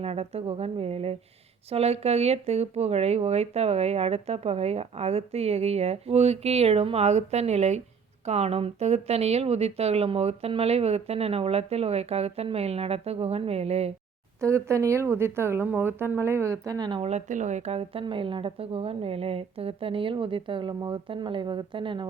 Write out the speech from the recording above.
நடத்து குகன் வேலே. சொலற்கரிய திருப்புகழை உரைத்தவரை அடுத்த பகை அறுத்து எறிய உருக்கி எழும் அருத்த நிலை காணும். திருத்தணியில் உதித்தருளும் ஒருத்தன்மலை விருத்தன் என உளத்தில் உறை கருத்தன் மயில் நடத்து குகன் வேலே. திருத்தணியில் உதித்தருளும் ஒருத்தன்மலை விருத்தன் என உளத்தில் உறை கருத்தன் மயில் நடத்து குகன் வேலே. திருத்தணியில் உதித்தருளும் ஒருத்தன்மலை விருத்தன் என.